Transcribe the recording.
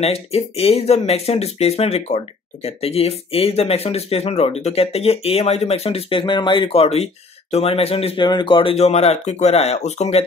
Next, if A is the maximum displacement recorded, तो कहते हैं कि if A is the maximum displacement recorded, तो कहते हैं कि ए हमारी जो मैक्सिमम डिस्प्लेसमेंट हमारी रिकॉर्ड हुई, तो हमारी maximum displacement record हुई जो हमारा अर्थक्वेक वगैरह आया उसको हम कहते